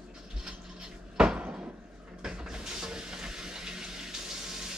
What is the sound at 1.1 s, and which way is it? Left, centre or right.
Cupboard open or close, right.